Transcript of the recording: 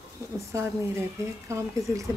साथ नहीं रहते हैं काम के सिलसिले।